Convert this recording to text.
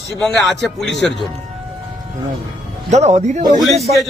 পশ্চিমবঙ্গে আছে পুলিশের জন্য। দাদা, অধীরের পুলিশকে।